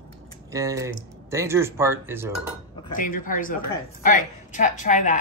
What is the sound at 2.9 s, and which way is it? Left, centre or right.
A woman's voice, left.